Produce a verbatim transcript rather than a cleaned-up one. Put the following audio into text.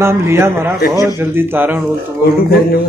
नाम लिया हमारा, बहुत जल्दी तारण हो तुम।